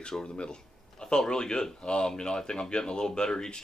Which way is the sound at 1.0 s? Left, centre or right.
Left.